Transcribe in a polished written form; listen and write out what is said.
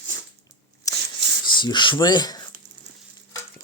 Всі шви.